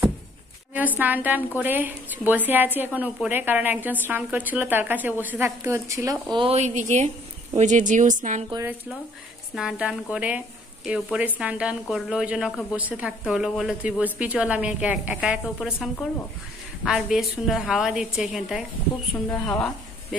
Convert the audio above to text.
আমিও স্নান টান করে বসে আছি এখন উপরে, কারণ একজন স্নান করছিল, তার কাছে বসে থাকতে হচ্ছিল। ওই দিকে ওই যে জিউ স্নান করেছিল, স্নান টান করে এই উপরে স্নান টান করলো, ওই জন্য ওকে বসে থাকতে হলো। বললো তুই বসবি চল, আমি একা একা উপরে স্নান করবো। আর বেশ সুন্দর হাওয়া দিচ্ছে এখানটায়, খুব সুন্দর হাওয়া।